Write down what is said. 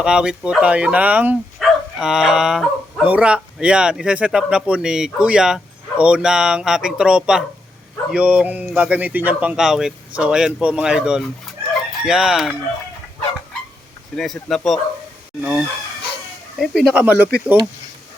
Kawit po tayo ng mura. Ayan, isa-set up na po ni Kuya o ng aking tropa yung gagamitin niyang pangkawit. So ayan po mga idol. Yan. Sineset na po. No. Eh pinakamalupit oh.